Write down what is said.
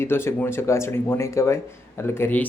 દીધો છે ગુણ ચકાસણી કોને કહેવાય, એટલે કે.